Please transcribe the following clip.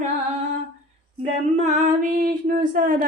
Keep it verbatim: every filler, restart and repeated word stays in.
Brahma Vishnu सदा.